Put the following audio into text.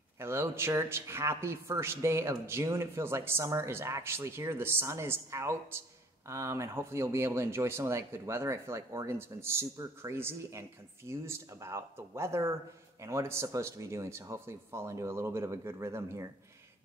Hello, church. Happy first day of June. It feels like summer is actually here. The sun is out, and hopefully you'll be able to enjoy some of that good weather. I feel like Oregon's been super crazy and confused about the weather and what it's supposed to be doing. So hopefully you fall into a little bit of a good rhythm here.